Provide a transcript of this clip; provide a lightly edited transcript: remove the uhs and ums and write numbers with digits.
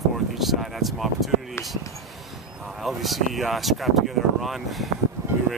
Forth, each side had some opportunities. LVC scrapped together a run. We were